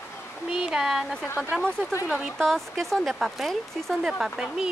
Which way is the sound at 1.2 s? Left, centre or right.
Left.